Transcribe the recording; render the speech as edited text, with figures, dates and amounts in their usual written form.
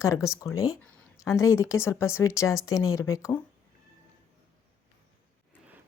ಕರಗಿಸ್ಕೊಳ್ಳಿ. ಅಂದರೆ ಇದಕ್ಕೆ ಸ್ವಲ್ಪ ಸ್ವೀಟ್ ಜಾಸ್ತಿಯೇ ಇರಬೇಕು.